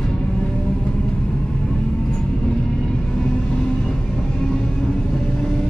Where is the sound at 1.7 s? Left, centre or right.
Centre.